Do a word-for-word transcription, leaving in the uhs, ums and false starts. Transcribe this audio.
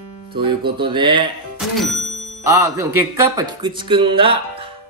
ということで、うん、あー、でも結果やっぱ菊池くんが。